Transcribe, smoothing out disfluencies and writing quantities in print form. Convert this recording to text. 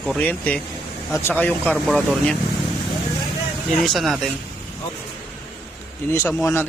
Kuryente at saka yung karburador niya. Linisan natin. Linisan muna natin.